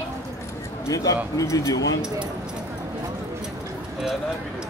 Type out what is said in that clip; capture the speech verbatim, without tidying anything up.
Make that video one. Yeah, that video.